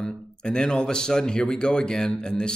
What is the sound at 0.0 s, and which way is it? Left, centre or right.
Speech, centre.